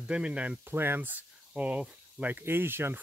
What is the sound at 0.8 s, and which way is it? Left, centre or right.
Speech, right.